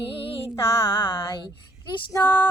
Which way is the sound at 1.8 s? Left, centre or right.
Left.